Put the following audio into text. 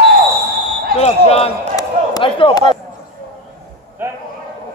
Good up, John. Nice throw.